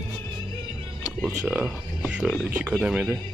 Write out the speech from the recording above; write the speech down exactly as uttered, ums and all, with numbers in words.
Kolçağı şöyle iki kademeli.